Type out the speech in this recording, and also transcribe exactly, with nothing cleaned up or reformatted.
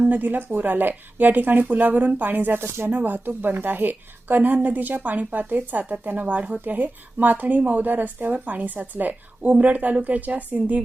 नदीला पूर आलाय. या ठिकाणी पुलावरून पाणी जात असल्यानं वाहतूक बंद आहे. कन्हान नदीच्या पाणी पातळीत सातत्यानं वाढ होते आहे. माथणी मौदा रस्त्यावर पाणी साचलंय. उमरड तालुक्याच्या सिंधी.